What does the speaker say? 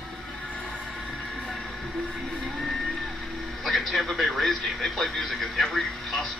It's like a Tampa Bay Rays game. They play music in every possible.